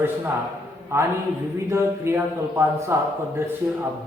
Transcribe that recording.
रचना आणि विविध क्रियाकलापांचा पद्धतशीर.